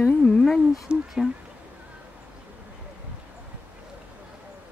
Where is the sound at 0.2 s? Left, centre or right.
Centre.